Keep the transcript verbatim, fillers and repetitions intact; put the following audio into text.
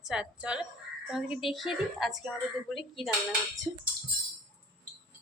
চলো তোমাদেরকে দেখিয়ে দিই আজকে আমাদের দুপুরে কী রান্না হচ্ছে।